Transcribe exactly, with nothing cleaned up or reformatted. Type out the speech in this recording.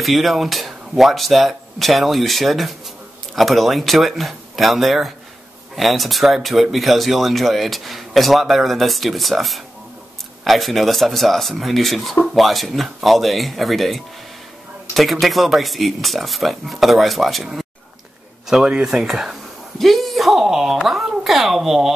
If you don't watch that channel, you should. I'll put a link to it down there, and subscribe to it because you'll enjoy it. It's a lot better than this stupid stuff. Actually, no, this stuff is awesome, and you should watch it all day, every day. Take, take little breaks to eat and stuff, but otherwise watch it. So what do you think? Yeehaw, Rhino Cowboy!